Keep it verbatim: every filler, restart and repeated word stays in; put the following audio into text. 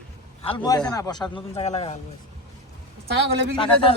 হাল বয়সে না বসার নতুন চাকা লাগা হাল বয়সে। চাকা গুলো বিক্রি করে।